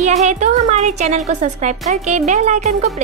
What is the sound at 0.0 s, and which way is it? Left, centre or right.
A woman's voice, right.